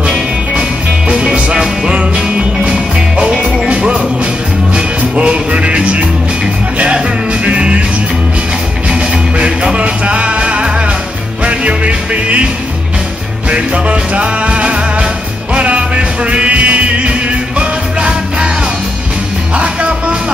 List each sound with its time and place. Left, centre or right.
0.6 s music: right
7.4 s music: right
8.8 s music: right
13.5 s music: right
19.5 s music: right